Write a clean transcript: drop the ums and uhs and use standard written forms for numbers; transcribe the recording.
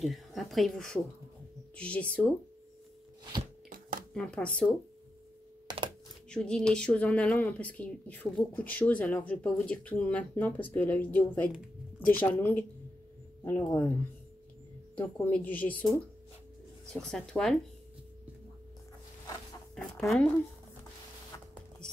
Après, il vous faut du gesso, un pinceau. Je vous dis les choses en allant parce qu'il faut beaucoup de choses. Alors, je ne vais pas vous dire tout maintenant parce que la vidéo va être déjà longue. Alors, donc on met du gesso sur sa toile à peindre.